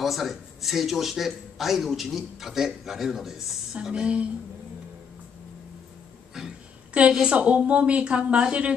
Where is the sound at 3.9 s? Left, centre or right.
Centre.